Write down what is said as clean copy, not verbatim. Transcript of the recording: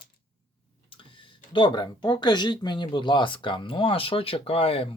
Добре, покажіть мені, будь ласка, ну а що чекає